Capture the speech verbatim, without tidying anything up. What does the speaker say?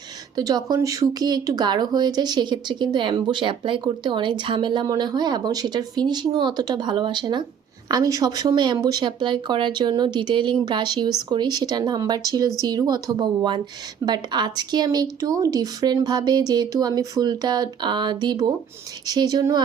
তো যখন শুকিয়ে একটু গাঢ় হয়ে যায়, সেক্ষেত্রে কিন্তু অ্যাম্বুশ অ্যাপ্লাই করতে অনেক ঝামেলা মনে হয় এবং সেটার ফিনিশিংও অতটা ভালো আসে না। আমি সবসময় অ্যাম্বুশ অ্যাপ্লাই করার জন্য detailing brush use করি, সেটার নাম্বার ছিল জিরো অথবা ওয়ান। বাট আজকে আমি একটু ডিফারেন্টভাবে, যেহেতু আমি ফুলটা দিব, সেই জন্য।